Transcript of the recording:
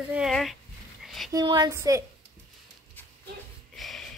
There. He wants it.